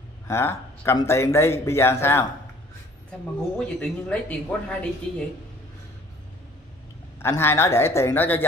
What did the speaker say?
Hả? Cầm tiền đi, bây giờ làm sao? Sao mà ngu quá vậy, tự nhiên lấy tiền của anh hai đi chi vậy? Anh hai nói để tiền đó cho.